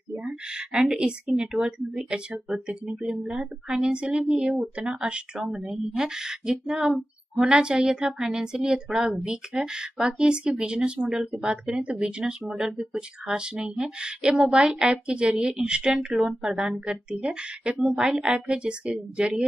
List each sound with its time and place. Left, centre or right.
0.7 s speech: centre